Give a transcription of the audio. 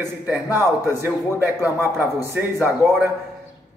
Internautas, eu vou declamar para vocês agora.